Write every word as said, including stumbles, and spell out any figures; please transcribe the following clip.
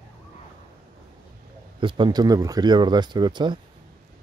Es panteón de brujería, ¿verdad, este Betsa?